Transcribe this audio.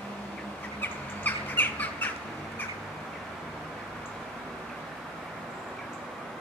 (no speech)